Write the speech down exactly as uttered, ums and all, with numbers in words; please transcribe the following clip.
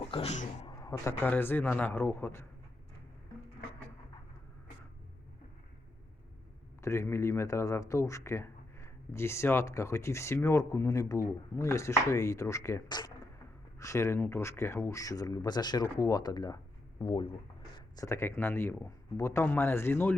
Покажу. Отака резина на грохот. три міліметри завтовшки. Десятка. Хотів сімерку, ну не було. Ну, якщо що, я її трошки ширину трошки вужчу зроблю, бо це широкувата для Volvo. Це так як на Ниву. Бо там в мене з лінолеуму.